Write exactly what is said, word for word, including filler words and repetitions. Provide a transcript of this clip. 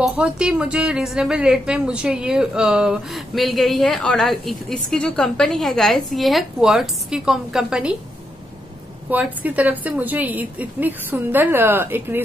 बहुत ही मुझे reasonable rate में मुझे ये आ, मिल गई है। और इसकी जो कंपनी है गाइस, ये है क्वार्ट्ज की कंपनी। क्वार्ट्ज की तरफ से मुझे इतनी सुंदर एक।